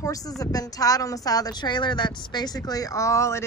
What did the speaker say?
Horses have been tied on the side of the trailer. That's basically all it